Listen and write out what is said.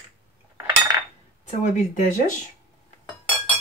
توابل الدجاج.